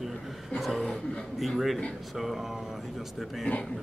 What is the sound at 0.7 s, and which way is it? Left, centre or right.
Speech, centre.